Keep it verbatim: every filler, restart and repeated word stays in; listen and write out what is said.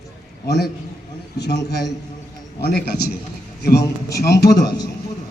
অনেক সংখ্যায় অনেক আছে এবং সম্পদও আছে।